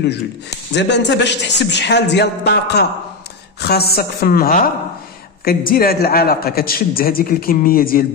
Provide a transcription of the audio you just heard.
كيلو جول. دابا انت باش تحسب شحال ديال الطاقة خاصك في النهار، كدير هاد العلاقة، كتشد هذيك الكمية ديال.